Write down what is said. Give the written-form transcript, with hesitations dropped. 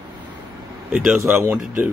It does what I wanted to do.